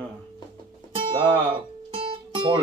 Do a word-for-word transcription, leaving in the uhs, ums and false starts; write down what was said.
라, 솔.